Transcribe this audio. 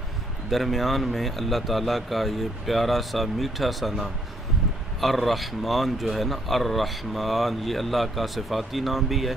दरमियान में अल्लाह ताला का ये प्यारा सा मीठा सा नाम अर्रहमान जो है ना, अर्रहमान, ये अल्लाह का सिफ़ाती नाम भी है।